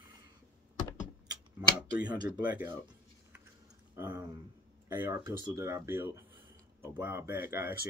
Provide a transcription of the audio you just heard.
My 300 Blackout AR pistol that I built a while back. I actually